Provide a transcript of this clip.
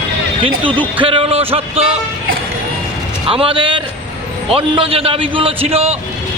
কিন্তু দুঃখের হলো সত্য, আমাদের অন্য যে দাবিগুলো ছিল।